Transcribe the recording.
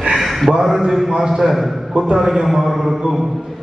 Bharathi master கூத்தாலிங்கம் அவர்களுக்கும்.